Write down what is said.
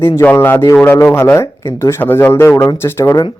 দিন জল না দিয়ে ওড়ালেও ভালো হয়, কিন্তু সাদা জল দিয়ে ওড়ানোর চেষ্টা করবেন।